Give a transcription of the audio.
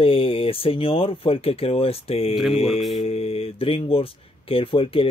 Señor fue el que creó DreamWorks, que él fue el que